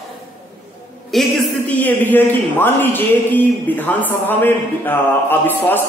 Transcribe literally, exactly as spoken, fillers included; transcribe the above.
एक स्थिति यह भी है कि मान लीजिए कि विधानसभा में अविश्वास।